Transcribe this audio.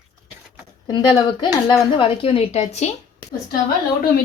இந்த அளவுக்கு நல்லா வந்து வதக்கி வந்து விட்டாச்சு. இப்போ ஸ்டவ்வை லோ டு.